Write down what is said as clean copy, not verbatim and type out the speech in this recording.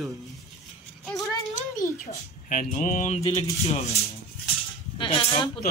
এগুলো নুন দিয়েছো? হ্যাঁ, নুন দিলে কিছু হবে না। এটা শক্ত।